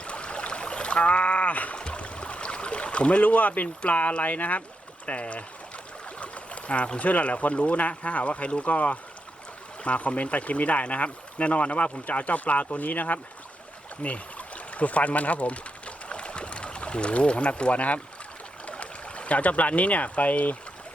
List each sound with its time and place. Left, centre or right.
0.0 s a sound: left
1.7 s boat: left
4.2 s speech: left
16.0 s pour: left
18.6 s speech: left